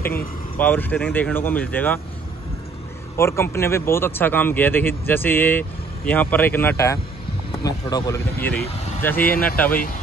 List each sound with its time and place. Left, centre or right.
0.0 s speech: centre
3.2 s speech: centre
9.2 s speech: left